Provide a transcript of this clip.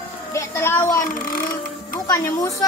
Ndeq telawan dunia, bukannya musuh.